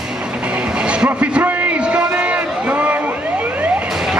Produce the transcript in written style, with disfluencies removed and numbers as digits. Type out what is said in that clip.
Scruffy three's gone in. No.